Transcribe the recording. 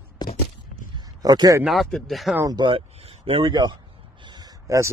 Okay, knocked it down, but there we go. That's